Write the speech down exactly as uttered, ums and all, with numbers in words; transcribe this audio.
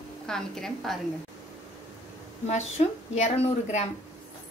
காமிக்கிறேன் பாருங்கள். மஷ்ரூம் இரநூறு கிராம்.